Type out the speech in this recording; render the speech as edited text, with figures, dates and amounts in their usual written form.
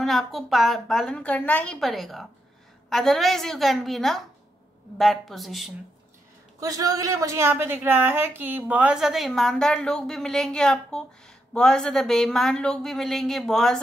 आपको पालन करना ही पड़ेगा, otherwise you can be in a bad position. कुछ लोगों के लिए मुझे यहाँ पे दिख रहा है कि बहुत ज़्यादा ईमानदार लोग भी मिलेंगे आपको, बहुत ज़्यादा बेईमान लोग भी मिलेंगे, बहुत।